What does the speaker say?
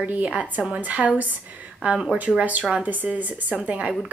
At someone's house or to a restaurant, this is something I would